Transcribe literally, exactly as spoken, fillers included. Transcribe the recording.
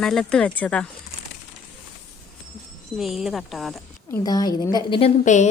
നിലത്ത് വെച്ചതാ, വെയിൽ തട്ടാതെ. ഇതാ ഇതിന്റെ ഇതിന്റെ ഒന്നും പേര്.